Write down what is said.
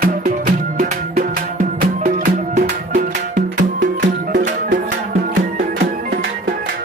(no speech)